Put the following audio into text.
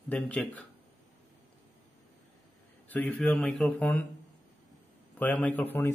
Then check. So if your microphone, Boya microphone is